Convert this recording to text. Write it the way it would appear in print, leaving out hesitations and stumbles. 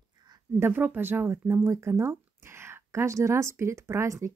Добро пожаловать на мой канал. Каждый раз перед праздником.